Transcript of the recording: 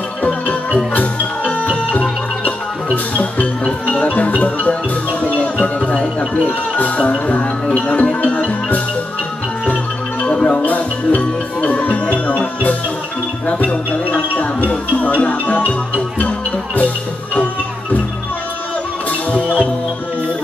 แล้วท่านผู้ชมทุกท่านที่เป็นแรงใจให้กับพี่สอนรามนางเอกน้ำเพชรนะครับ รับรองว่าคืนนี้สนุกกันอย่างแน่นอน รับชมกันได้รับจากพระเอกสอนรามครับ